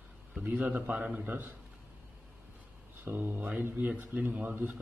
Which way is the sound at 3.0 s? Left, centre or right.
Right.